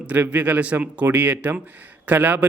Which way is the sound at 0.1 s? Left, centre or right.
Right.